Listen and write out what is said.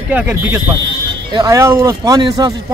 کیٛاہ کَرِ بیٚکِس پَتہٕ؟ ہے، عیال وول اوس پانہٕ اِنسان، سُہ چھُ۔